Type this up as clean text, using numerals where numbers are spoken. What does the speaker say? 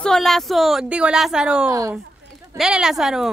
Solazo, digo Lázaro. Dele, Lázaro.